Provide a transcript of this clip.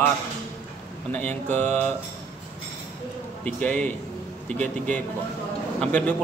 Kena yang ke tiga, tiga, tiga pokok. Hampir 20.